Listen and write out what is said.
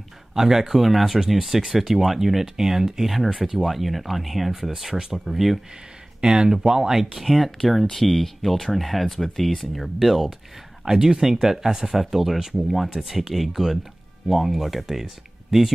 I've got Cooler Master's new 650 watt unit and 850 watt unit on hand for this first look review. And while I can't guarantee you'll turn heads with these in your build, I do think that SFF builders will want to take a good long look at these. These